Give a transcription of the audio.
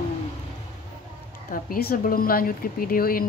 Tapi sebelum lanjut ke video ini,